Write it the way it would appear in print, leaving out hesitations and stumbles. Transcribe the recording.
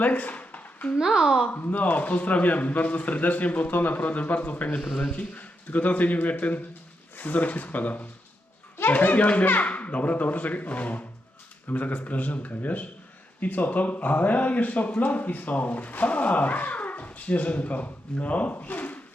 Alex? No. No, pozdrawiam bardzo serdecznie, bo to naprawdę bardzo fajny prezencik. Tylko teraz ja nie wiem, jak ten scyzoryk się składa. Czekaj, ja wiem. Dobra, dobra, czekaj. O, tam jest taka sprężynka, wiesz? I co to? Ale jeszcze okularki są. Patrz, Śnieżynko. No.